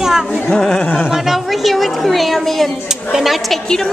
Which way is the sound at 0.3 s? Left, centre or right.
Centre.